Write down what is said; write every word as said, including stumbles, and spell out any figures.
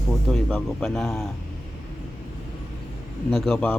Po ito eh, bago pa na nagawa.